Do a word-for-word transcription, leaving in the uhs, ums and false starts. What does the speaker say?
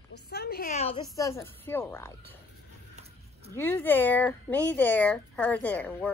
Well, somehow this doesn't feel right. You there, me there, her there. We're